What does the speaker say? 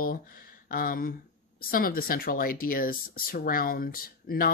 Some of the central ideas surround